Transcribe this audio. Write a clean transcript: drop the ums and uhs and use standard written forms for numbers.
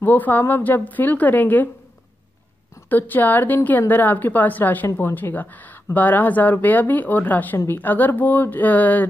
वो फॉर्म आप जब फिल करेंगे तो 4 दिन के अंदर आपके पास राशन पहुंचेगा, 12,000 रुपया भी और राशन भी। अगर वो